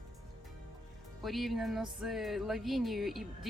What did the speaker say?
Порівняно з Лавінією і